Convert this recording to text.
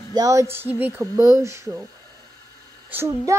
Now TV commercial. So now.